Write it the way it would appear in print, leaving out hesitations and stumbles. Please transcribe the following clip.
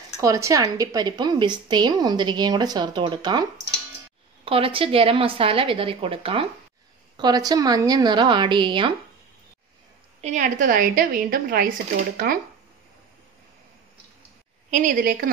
കുറച്ച് അണ്ടിപ്പരിപ്പും പിസ്തയും മുന്തിരിങ്ങയും കൂടെ ചേർത്ത് കൊടുക്കാം. കുറച്ച് ഗരം മസാല വിതറി കൊടുക്കാം. കുറച്ച് മഞ്ഞ നിറം ആഡ് ചെയ്യാം. ഇനി അടുത്തതായിട്ട് വീണ്ടും റൈസ് ഇട്ട് കൊടുക്കാം. ഇനി ഇതിലേക്ക്